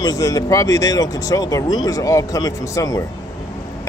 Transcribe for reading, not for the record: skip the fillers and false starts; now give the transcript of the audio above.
And probably they don't control, but rumors are all coming from somewhere.